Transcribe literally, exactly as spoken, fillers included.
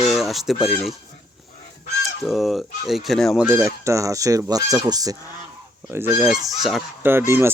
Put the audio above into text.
আসতে পারিনি। তো এইখানে আমাদের একটা হাঁসের বাচ্চা পড়ছে, ওই জায়গায় চারটা ডিম আছে।